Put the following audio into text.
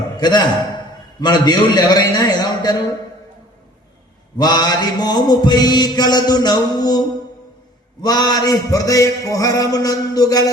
కదా. మన దేవుళ్ళు ఎవరైనా ఎలా ఉంటారు? వారి మోముపై కలదు నవ్వు, వారి హృదయ కుహరమునందు గల.